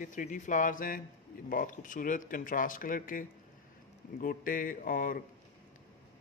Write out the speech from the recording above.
ये 3D flowers हैं, ये बहुत खूबसूरत कंट्रास्ट कलर के गोटे और।